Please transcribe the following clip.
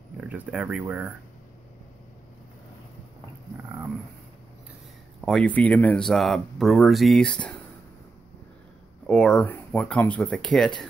They're just everywhere. All you feed them is brewer's yeast or what comes with the kit.